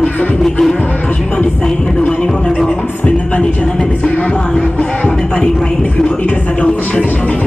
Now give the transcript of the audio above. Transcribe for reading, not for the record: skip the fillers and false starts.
Up in the air, push me on the side, make me whine it round and round. Spin the body, make me scream and ball out. Grab my body right, make me put the dresser down.